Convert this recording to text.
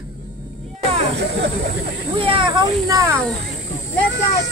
We are home now. Let us.